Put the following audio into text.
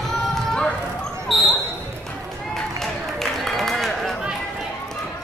Her.